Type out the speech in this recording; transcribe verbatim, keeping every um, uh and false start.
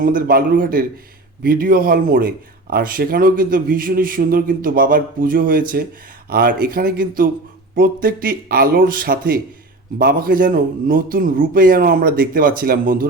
আমাদের বালুরঘাটের ভিডিও হল মোড়ে, আর সেখানেও কিন্তু ভীষণই সুন্দর কিন্তু বাবার পুজো হয়েছে। আর এখানে কিন্তু প্রত্যেকটি আলোর সাথে বাবাকে যেন নতুন রূপে যেন আমরা দেখতে পাচ্ছিলাম বন্ধু।